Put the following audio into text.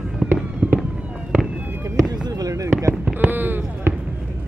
ఇక్కడ నుంచి చూస్తే భలే ఉండేది ఇంకా.